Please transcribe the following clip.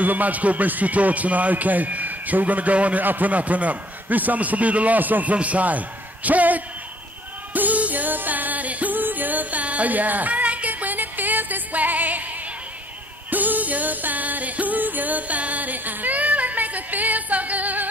The magical mystery tour tonight, okay? So we're going to go on it up and up and up. This happens to be the last one from Sai. Check! Move your body, move your body. Oh, yeah. I like it when it feels this way. Move your body, move your body. Ooh, it makes me feel so good.